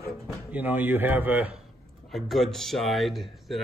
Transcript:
You know, you have a good side that